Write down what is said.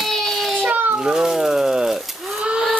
Look.